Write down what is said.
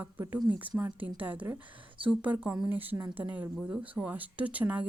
ಹಾಕ್ಬಿಟ್ಟು ಮಿಕ್ಸ್ ಮಾಡಿ ತಿಂತಾಯಿದ್ರೆ super combination ಅಂತಲೇ ಹೇಳ್ಬೋದು. ಸೊ ಅಷ್ಟು ಚೆನ್ನಾಗಿ.